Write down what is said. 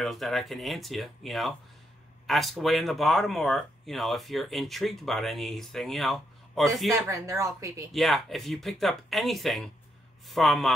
That I can answer you, you know. Ask away in the bottom, or, you know, if you're intrigued about anything, you know. Or if you, Severin, they're all creepy. Yeah, if you picked up anything from